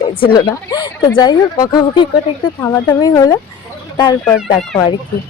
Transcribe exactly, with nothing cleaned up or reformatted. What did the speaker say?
ছিল না। তো যাই হোক, বকাবকি করে একটু থামাথামি হলো। তারপর দেখো আর কি।